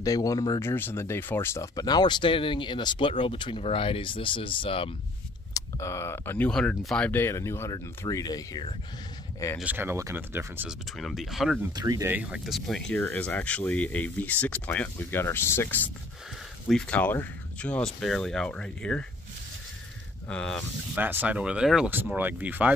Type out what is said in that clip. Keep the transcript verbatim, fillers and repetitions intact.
Day one emergers and the day four stuff. But now we're standing in a split row between varieties. This is um, uh, a new hundred and five day and a new hundred and three day here. And just kind of looking at the differences between them. The hundred and three day, like this plant here, is actually a V six plant. We've got our sixth leaf collar just barely out right here. Um, that side over there looks more like V five.